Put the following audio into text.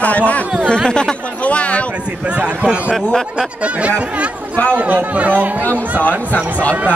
คนเขาว่าเอา ประสิทธิ์ประสาทความรู้ นะครับเฝ้าอบรมพร่ำสอนสั่งสอนเรา